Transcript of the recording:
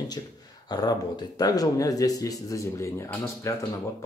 Работает. Также у меня здесь есть заземление. Она спрятана вот.